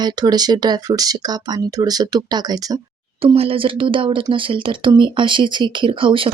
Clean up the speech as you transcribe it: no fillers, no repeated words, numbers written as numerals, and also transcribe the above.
थोडेसे ड्रायफ्रुट्सचे काप आणि थोडंसं तूप टाकायचं. तुम्हाला जर दूध आवडत नसेल तर तुम्ही अशीच ही खीर खाऊ शकता.